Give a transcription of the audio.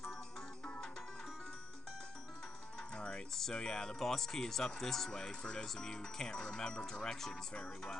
Alright, so yeah, the boss key is up this way for those of you who can't remember directions very well.